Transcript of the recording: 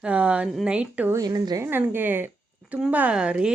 Night ಏನಂದರೆ ನನಗೆ ತುಂಬ.